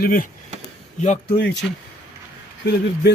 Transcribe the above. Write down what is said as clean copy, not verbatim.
Elimi yaktığı için şöyle bir bez.